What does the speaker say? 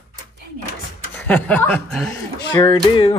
Dang it. Sure do.